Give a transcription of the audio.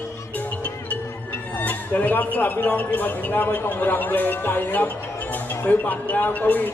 เชิญเลยครับสำหรับพี่น้องที่มาถึงแล้วไม่ต้องรังเลใจนะครับ ซื้อบัตรแล้วเก้าอี้